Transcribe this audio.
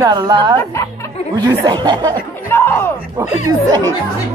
Not alive? Would you say that? No. What would you say?